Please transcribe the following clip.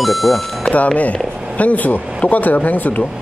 됐고요. 그 다음에 팽수 똑같아요. 팽수도.